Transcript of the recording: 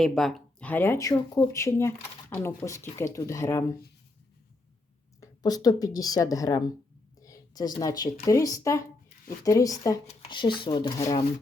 Риба гарячого копчення. А ну, по скільки тут грам? По 150 грам. Це значить 300 і 300, 600 грам.